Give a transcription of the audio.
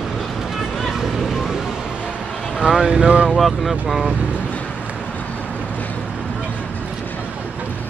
I don't even know what I'm walking up on.